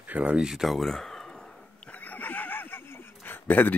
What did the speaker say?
C'è la visita ora. Beatrice.